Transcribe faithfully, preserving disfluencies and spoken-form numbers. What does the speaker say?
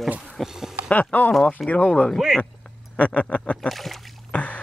Come on, Austin, get a hold of him. Quick.